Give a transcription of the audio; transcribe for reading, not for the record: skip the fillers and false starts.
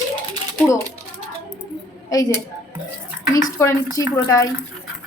পুরো এই যে মিক্সড করে নিচ্ছি পুরোটাই।